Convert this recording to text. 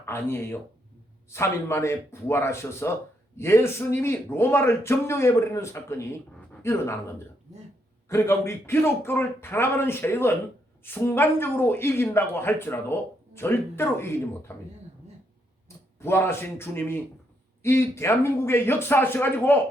아니에요. 3일 만에 부활하셔서 예수님이 로마를 점령해버리는 사건이 일어나는 겁니다. 그러니까 우리 기독교를 탄압하는 세력은 순간적으로 이긴다고 할지라도 절대로 이기지 못합니다. 부활하신 주님이 이 대한민국에 역사하셔가지고.